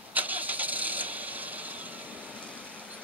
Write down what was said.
(no speech)